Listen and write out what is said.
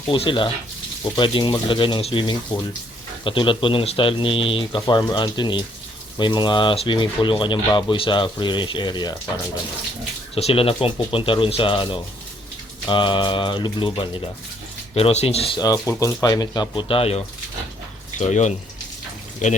Po sila, po pwedeng maglagay ng swimming pool. Katulad po nung style ni Ka-Farmer Anthony, may mga swimming pool yung kanyang baboy sa free range area, parang gano'n. So sila na po ang pupunta ron sa lubluban nila. Pero since full confinement nga po tayo, so yun. Ganun.